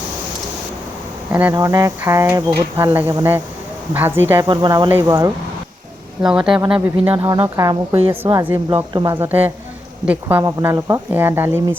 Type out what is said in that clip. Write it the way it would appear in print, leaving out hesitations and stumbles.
এনেধৰণে খাই বহুত ভাল লাগে, মানে ভাজি টাইপত বনাব লাগিব। আৰু লগতে মানে বিভিন্ন ধৰণৰ কামো কৰি আছোঁ। আজি ব্লগটোৰ মাজতে দেখুৱাম আপোনালোকক। এয়া দালি।